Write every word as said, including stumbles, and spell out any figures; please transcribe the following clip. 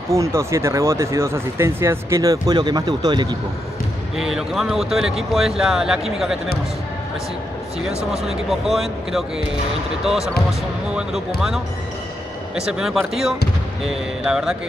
Puntos, siete rebotes y dos asistencias. ¿Qué fue lo que más te gustó del equipo? Eh, lo que más me gustó del equipo es la, la química que tenemos. Si bien somos un equipo joven, creo que entre todos armamos un muy buen grupo humano. Es el primer partido, eh, la verdad que